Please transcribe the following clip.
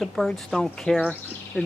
The birds don't care.